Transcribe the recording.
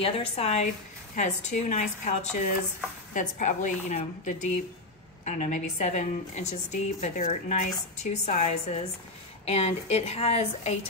The other side has two nice pouches. That's probably, you know, the deep, I don't know, maybe 7 inches deep, but they're nice, two sizes. And it has a